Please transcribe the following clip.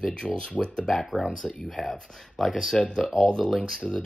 Individuals with the backgrounds that you have. Like I said, all the links to the